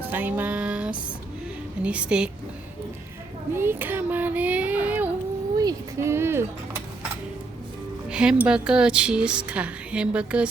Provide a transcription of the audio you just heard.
ไซมาส อันนี้สเต็ก นี่ค่ะมาแล้วอุ้ยคือ แฮมเบอร์เกอร์ชีสค่ะแฮมเบอร์เกอร์。